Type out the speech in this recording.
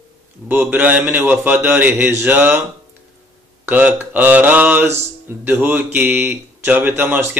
Bo birayê min ê wefadarê hêja Kak Araz Dihokî çavê te maç dikim.